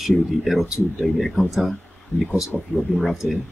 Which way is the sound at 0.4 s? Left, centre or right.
Centre.